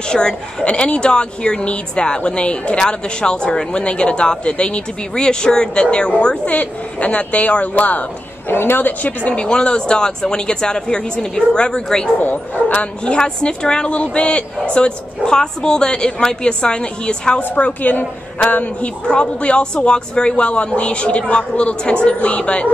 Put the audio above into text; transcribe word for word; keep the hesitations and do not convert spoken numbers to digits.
Reassured, and any dog here needs that when they get out of the shelter and when they get adopted. They need to be reassured that they're worth it and that they are loved. And we know that Chip is gonna be one of those dogs that when he gets out of here, he's gonna be forever grateful. Um, he has sniffed around a little bit, so it's possible that it might be a sign that he is housebroken. Um, he probably also walks very well on leash. He did walk a little tentatively, but